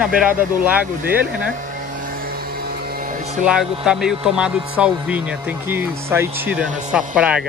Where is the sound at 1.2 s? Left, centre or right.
Right.